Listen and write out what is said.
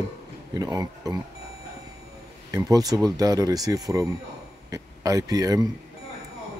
Impulsible data received from IPM.